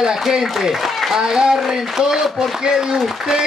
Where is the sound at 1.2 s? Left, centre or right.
Centre.